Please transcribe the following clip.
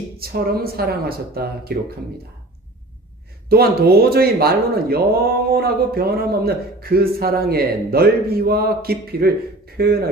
이처럼 사랑하셨다 기록합니다. 또한 도저히 말로는 영원하고 변함없는 그 사랑의 넓이와 깊이를 표현할